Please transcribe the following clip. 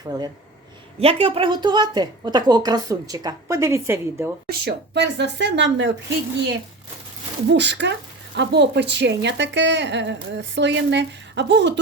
Хвилин. Як його приготувати, отакого красунчика? Подивіться відео. Ну що, перш за все, нам необхідні вушка або печення таке слоєне, або готові.